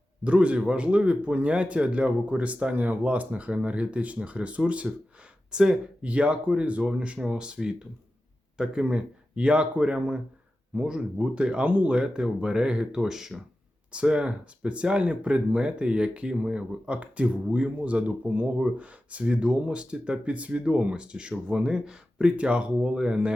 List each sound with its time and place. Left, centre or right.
0.3 s speech: right
5.5 s speech: centre
11.6 s speech: right; by 13.4 s centre
13.9 s speech: right